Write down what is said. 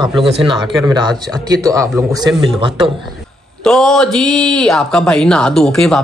आप लोगों से नहा के और मेरा आज आती है तो आप लोगों से मिलवाता हूँ। तो जी आपका भाई नहा धो के।